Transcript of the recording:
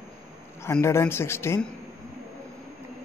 116.